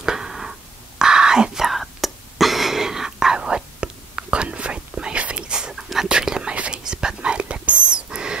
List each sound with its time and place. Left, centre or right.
0.0 s whispering: centre